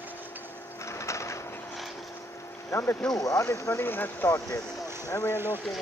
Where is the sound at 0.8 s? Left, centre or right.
Left.